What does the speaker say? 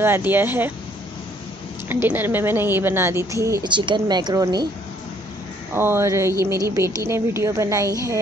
लगा दिया है। डिनर में मैंने ये बना दी थी चिकन मैकरोनी, और ये मेरी बेटी ने वीडियो बनाई है।